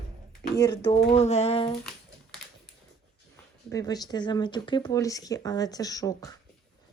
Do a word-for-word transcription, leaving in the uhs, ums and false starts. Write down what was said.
Pierdolę. Вибачте за матюки польські, але це шок.